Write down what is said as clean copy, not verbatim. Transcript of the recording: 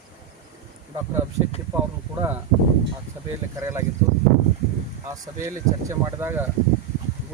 Doctor Abhishek Tippa ಅವರನ್ನು ಕೂಡ ಆ ಸಭೆಯಲ್ಲಿ ಕರೆಯಲಾಗಿತ್ತು. ಆ ಸಭೆಯಲ್ಲಿ ಚರ್ಚೆ ಮಾಡಿದಾಗ.